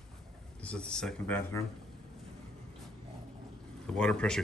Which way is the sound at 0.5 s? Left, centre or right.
Centre.